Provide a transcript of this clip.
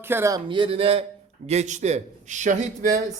Kerem yerine geçti. Şahit ve